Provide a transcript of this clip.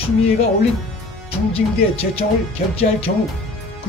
추미애가 올린 중징계 제청을 결재할 경우 그